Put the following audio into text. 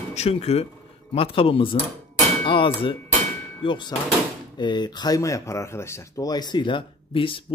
Çünkü matkabımızın ağzı yoksa kayma yapar arkadaşlar. Dolayısıyla biz bu